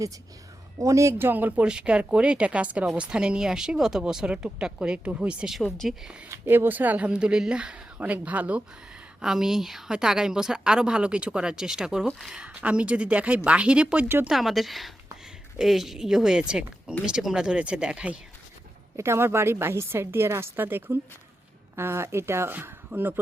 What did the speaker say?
অনেক জঙ্গল পরিষ্কার করে এটা আজকের অবস্থানে নিয়ে আসি। গত বছরও টুকটাক করে একটু হয়েছে সবজি, এবছর আলহামদুলিল্লাহ অনেক ভালো। আমি হয়তো আগামী বছর আরও ভালো কিছু করার চেষ্টা করব। আমি যদি দেখাই বাহিরে পর্যন্ত আমাদের এই ইয়ে হয়েছে, মিষ্টি কুমড়া ধরেছে, দেখাই। এটা আমার বাড়ির বাহির সাইড দিয়ে রাস্তা দেখুন। এটা অন্য।